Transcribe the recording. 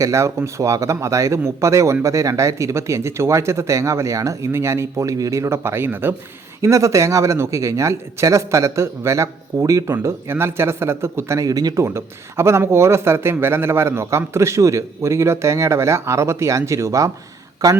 എല്ലാവർക്കും സ്വാഗതം. അതായത് 30/9/2025 ചൊവ്വാഴ്ചത്തെ തേങ്ങാവിലയാണ് ഇന്ന് ഞാനിപ്പോൾ ഈ വീഡിയോയിലൂടെ പറയുന്നത്. ഇന്നത്തെ തേങ്ങാവില നോക്കിക്കഴിഞ്ഞാൽ ചില സ്ഥലത്ത് വില കൂടിയിട്ടുണ്ട്, എന്നാൽ ചില സ്ഥലത്ത് കുത്തനെ ഇടിഞ്ഞിട്ടുമുണ്ട്. അപ്പോൾ നമുക്ക് ഓരോ സ്ഥലത്തെയും വില നിലവാരം നോക്കാം. തൃശ്ശൂർ 1 കിലോ തേങ്ങയുടെ വില 65 രൂപ.